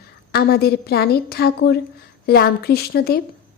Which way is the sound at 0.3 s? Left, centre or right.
Left.